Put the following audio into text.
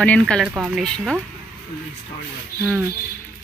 Onion colour కాంబినేషన్లో.